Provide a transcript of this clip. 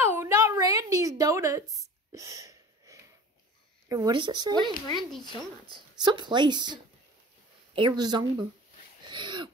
Not Randy's Donuts. What does it say? What is Randy's Donuts? Some place. Arizona.